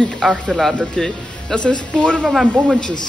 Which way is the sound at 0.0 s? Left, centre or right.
Centre.